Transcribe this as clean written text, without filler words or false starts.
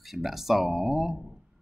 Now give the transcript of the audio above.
ខ្ញុំដាក់ស។